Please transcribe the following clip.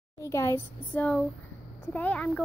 Hey guys, so today I'm going.